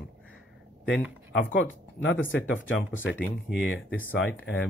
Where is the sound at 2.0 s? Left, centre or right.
Left.